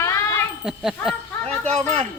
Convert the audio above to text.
Ay, ito man.